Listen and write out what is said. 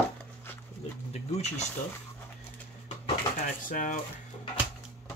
The Gucci stuff. Packs out.